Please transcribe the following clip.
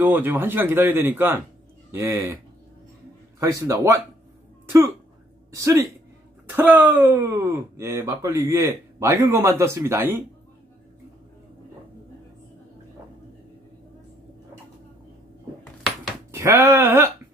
또 지금 1시간 기다려야 되니까, 예, 가겠습니다. 1, 2, 3, 타라! 예, 막걸리 위에 맑은 것만 떴습니다. 캬!